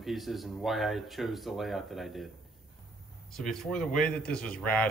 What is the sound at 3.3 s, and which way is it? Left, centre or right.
Speech, centre.